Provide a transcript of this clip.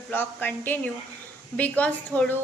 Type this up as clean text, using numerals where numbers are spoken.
Vlog continue because થોડું.